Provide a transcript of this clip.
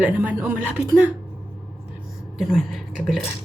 Naman, oh, malapit na. Ganun, kabila.